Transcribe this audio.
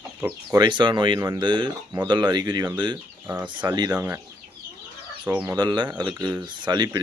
இப்போ கொரைசா நோயின் வந்து முதல் அறிகுறி வந்து சளி தாங்க. ஸோ முதல்ல அதுக்கு சளி.